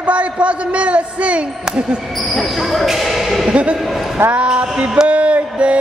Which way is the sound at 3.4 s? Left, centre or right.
Right.